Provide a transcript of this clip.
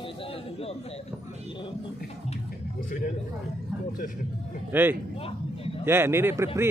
Hei. Ya, niri free.